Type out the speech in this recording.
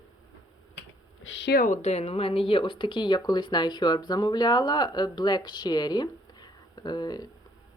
Ще один у мене є ось такий, я колись на iHerb замовляла, Black Cherry.